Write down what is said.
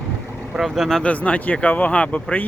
Правда, треба знати, яка вага, бо приїхав.